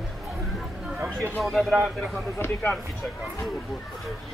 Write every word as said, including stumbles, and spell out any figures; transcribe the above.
Ja już jedną odebrałem, teraz na te zapiekanki czekam.